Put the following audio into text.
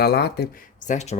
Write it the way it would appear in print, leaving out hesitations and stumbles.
Салати, все, що